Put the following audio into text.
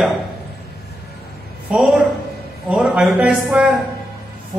4 और iota square.